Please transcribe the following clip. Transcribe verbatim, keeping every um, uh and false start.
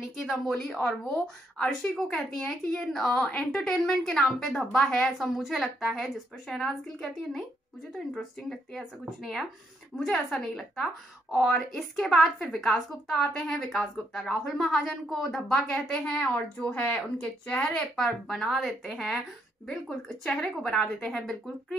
निकी तंबोली, और वो अर्शी को कहती हैं कि ये एंटरटेनमेंट के नाम पे धब्बा है, ऐसा मुझे लगता है। जिस पर शहनाज गिल कहती है नहीं, मुझे तो इंटरेस्टिंग लगती है, ऐसा कुछ नहीं है, मुझे ऐसा नहीं लगता। और इसके बाद फिर विकास गुप्ता आते हैं। विकास गुप्ता राहुल महाजन को धब्बा कहते हैं और जो है उनके चेहरे पर बना देते हैं, बिल्कुल चेहरे को बना देते हैं बिल्कुल।